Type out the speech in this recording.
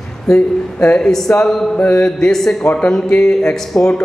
इस साल देश से कॉटन के एक्सपोर्ट।